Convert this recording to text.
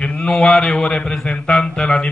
Nu are o reprezentantă la nivel.